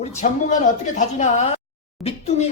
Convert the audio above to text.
우리 전문가는 어떻게 다지나? 밑둥이.